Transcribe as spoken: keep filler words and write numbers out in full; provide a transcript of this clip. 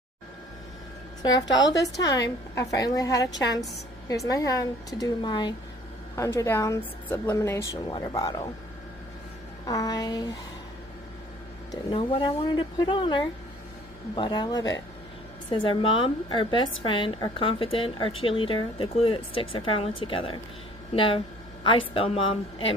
So after all this time, I finally had a chance, here's my hand, to do my hundred ounce sublimation water bottle. I didn't know what I wanted to put on her, but I love it. It says our mom, our best friend, our confidant, our cheerleader, the glue that sticks our family together. Now, I spell mom M.